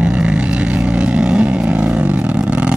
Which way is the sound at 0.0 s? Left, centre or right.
Right.